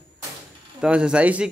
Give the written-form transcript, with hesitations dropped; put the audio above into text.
Entonces ahí sí.